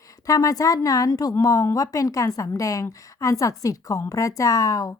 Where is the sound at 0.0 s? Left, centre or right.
Left.